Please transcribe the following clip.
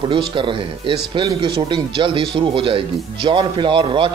Produce कर रहे हैं। इस फिल्म की शूटिंग जल्द ही शुरू हो जाएगी। जॉन फिलहाल रॉ।